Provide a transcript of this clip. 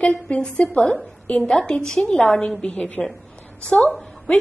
Principle in the teaching learning behavior. So we